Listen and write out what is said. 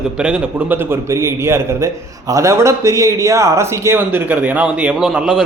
பிறகு இந்த குடும்பத்துக்கு ஒரு பெரிய இடியாக இருக்கிறது. அதை விட பெரிய இடியாக அரசிக்கே வந்து இருக்கிறது. ஏன்னா வந்து எவ்வளோ நல்லவர்.